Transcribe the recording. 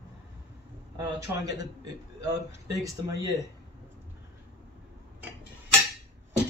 I'll try and get the biggest of my year.